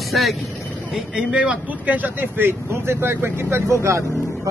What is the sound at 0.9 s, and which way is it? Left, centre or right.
Speech, centre.